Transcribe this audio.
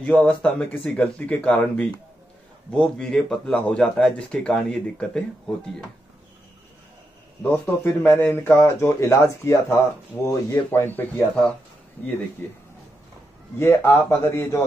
युवावस्था में किसी गलती के कारण भी वो वीर्य पतला हो जाता है, जिसके कारण ये दिक्कतें होती है। दोस्तों फिर मैंने इनका जो इलाज किया था वो ये पॉइंट पे किया था। ये देखिए, ये आप अगर ये जो